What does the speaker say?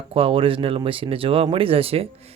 આખું આ original machine જોવા મળી જશે.